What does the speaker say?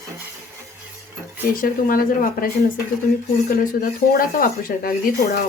केशर तुम्हाला जर वापरायचं नसेल तर तुम्ही फूड कलरसुद्धा थोडासा वापरू शकता, अगदी थोडा.